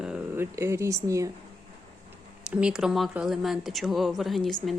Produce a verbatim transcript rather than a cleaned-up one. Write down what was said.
Різні мікро-макроелементи, чого в організмі.